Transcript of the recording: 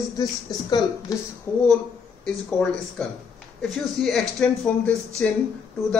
This skull, this whole is called skull. If you see extend from this chin to the